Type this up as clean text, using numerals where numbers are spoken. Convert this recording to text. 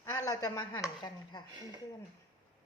เราจะมาหั่นกันค่ะเพื่อนๆ